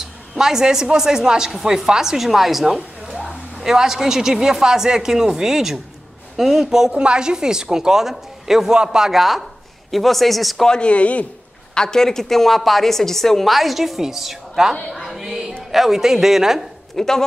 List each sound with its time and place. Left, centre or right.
0.0 s a woman's voice: centre
6.9 s a woman's voice: right; by 8.7 s centre
8.7 s a woman's voice: centre
10.7 s speech: left
11.7 s a woman's voice: centre
14.9 s a sound: centre
15.7 s a woman's voice: centre
16.9 s speech: centre